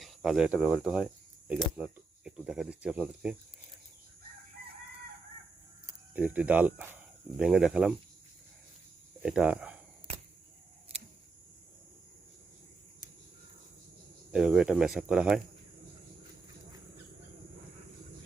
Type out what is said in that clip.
কাজে এটা ব্যবহৃত হয়। এই যে আপনার একটু দেখা দিচ্ছি আপনাদেরকে, এই একটি ডাল ভেঙে দেখালাম। এটা এভাবে এটা মেশাক করা হয়।